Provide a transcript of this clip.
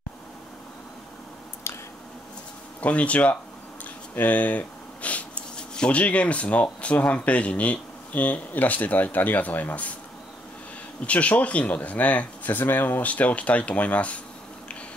こんにちは。ロジーゲームスの通販ページにいらしていただいてありがとうございます。一応商品のですね、説明をしておきたいと思います。